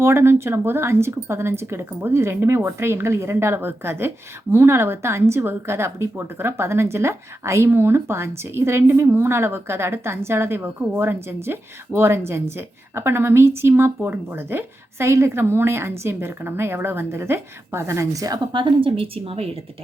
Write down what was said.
போடணும்னு சொல்லும்போது 5க்கு 15க்கு எடுக்கும்போது இது ரெண்டுமே ஒற்றை எண்கள், 2ஆல் வகுக்காது, 3ஆல் வகுத்தா 5 வகுக்காது, அப்படி போட்டுக்கிறோம். 15இல் ஐ 3 5. இது ரெண்டுமே 3ஆல் வகுக்காது, அடுத்து 5ஆல் வகுக்கு ஓரஞ்சு 5 ஓரஞ்சு 5. அப்போ நம்ம மீச்சியமாக போடும் பொழுது சைடில் இருக்கிற 3 5 பெருக்கணும்னா எவ்வளோ வந்துடுது? 15. அப்போ 15 மீச்சியமாகவே எடுத்துட்டேன்.